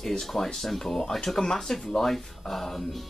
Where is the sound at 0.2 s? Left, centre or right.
Centre.